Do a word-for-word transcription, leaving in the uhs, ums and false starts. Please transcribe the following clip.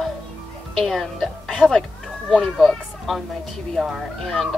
And I have like twenty books on my T B R, and